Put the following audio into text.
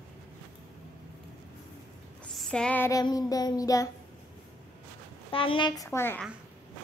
Sada mida mida. Kita next mana ya?